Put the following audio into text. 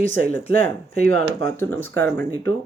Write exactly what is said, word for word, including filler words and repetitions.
ஸ்ரீசைலத்தில் பெரியவாளை பார்த்து நமஸ்காரம் பண்ணிவிட்டு.